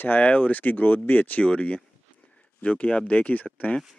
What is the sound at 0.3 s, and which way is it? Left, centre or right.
Speech, left.